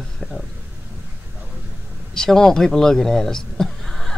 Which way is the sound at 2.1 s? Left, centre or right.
Centre.